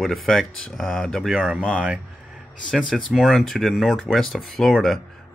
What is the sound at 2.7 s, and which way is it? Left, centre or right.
Speech, centre.